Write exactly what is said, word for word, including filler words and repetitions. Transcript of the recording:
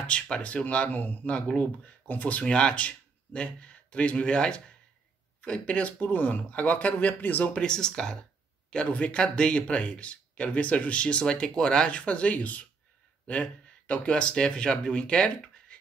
Apareceu lá no, na Globo, como fosse um iate, né? três mil reais. Foi preso por um ano. Agora quero ver a prisão para esses caras. Quero ver cadeia para eles. Quero ver se a justiça vai ter coragem de fazer isso, né? Então que o S T F já abriu o inquérito.